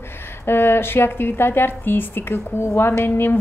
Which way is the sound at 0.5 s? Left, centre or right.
Left.